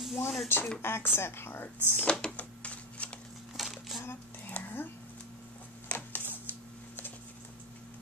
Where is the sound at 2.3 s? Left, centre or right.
Left.